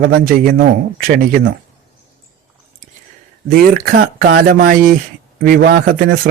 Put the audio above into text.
സ്വാഗതം ചെയ്യുന്നു, ക്ഷണിക്കുന്നു. ദീർഘകാലമായി വിവാഹത്തിന്.